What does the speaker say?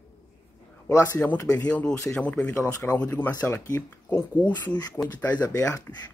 Olá, seja muito bem-vindo ao nosso canal. Rodrigo Marcelo aqui, concursos com editais abertos.